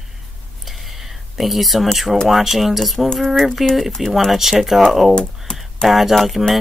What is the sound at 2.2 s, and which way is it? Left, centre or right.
Speech, centre.